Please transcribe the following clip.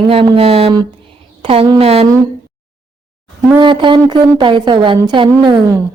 ๆงามๆ ทั้งนั้น เมื่อท่านขึ้นไปสวรรค์ชั้นหนึ่ง